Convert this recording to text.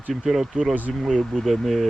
Температура зимою буде не